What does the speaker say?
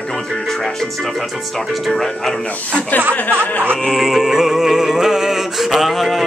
Going through your trash and stuff. That's what stalkers do, right? I don't know.